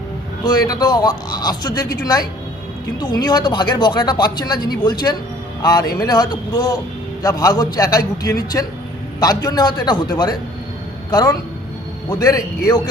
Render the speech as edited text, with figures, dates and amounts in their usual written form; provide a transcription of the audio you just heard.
তো এটা তো আশ্চর্যের কিছু নাই, কিন্তু উনি হয়তো ভাগের বকরাটা পাচ্ছেন না যিনি বলছেন, আর এমএলএ হয়তো পুরো যা ভাগ হচ্ছে একাই গুটিয়ে নিচ্ছেন, তার জন্য হয়তো এটা হতে পারে। কারণ ওদের এ ওকে।